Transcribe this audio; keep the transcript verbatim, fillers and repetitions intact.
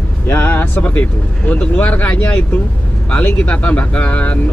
Ya seperti itu. Untuk luar kayaknya itu paling kita tambahkan.